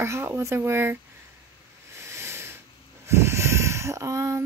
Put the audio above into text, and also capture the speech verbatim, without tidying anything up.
Or hot weather wear. Um.